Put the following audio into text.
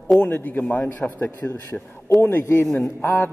Ohne die Gemeinschaft der Kirche, ohne jenen